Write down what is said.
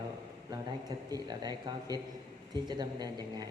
เราได้คติเราได้ข้อคิดที่จะดำเนินยังไง